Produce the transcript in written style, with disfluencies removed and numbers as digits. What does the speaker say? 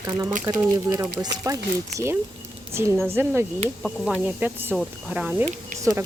На макаронні вироби спагетті, цільнозернові, пакування 500 грамів.